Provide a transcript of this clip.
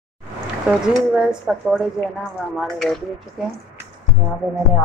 तो जी बस पकौड़े जो है ना वो हमारे रेडी हो चुके हैं। यहाँ पे मैंने।